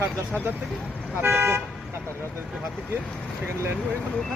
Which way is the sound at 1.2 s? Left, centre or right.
Right.